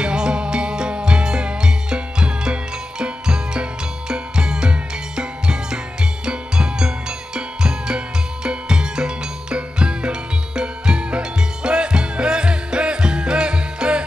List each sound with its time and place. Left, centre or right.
0.0 s music: centre